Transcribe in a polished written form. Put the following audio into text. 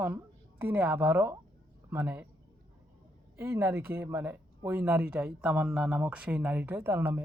তিনি আবারও মানে এই নারীকে, মানে ওই নারীটাই, তামান্না নামক সেই নারীটাই তার নামে।